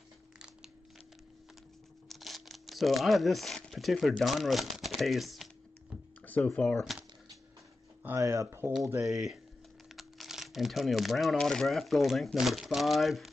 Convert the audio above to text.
So out of this particular Donruss case so far, I pulled a Antonio Brown autograph, gold ink, number 5.